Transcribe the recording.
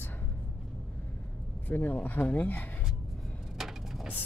Vanilla honey.